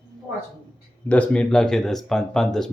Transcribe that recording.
5 minute. 10 minute લાગશે, 10, 5, 5, 10.